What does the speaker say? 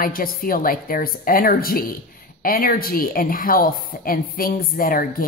I just feel like there's energy and health and things that are